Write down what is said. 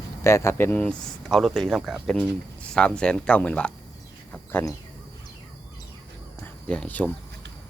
แต่ถ้าเป็นเอาโรตารี่นำก็เป็น 390,000 บาทครับคันนี้ เดี๋ยวให้ชม